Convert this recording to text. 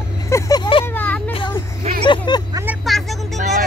আপনার পাশে কিন্তু।